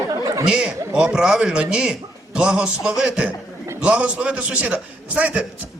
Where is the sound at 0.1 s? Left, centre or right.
Right.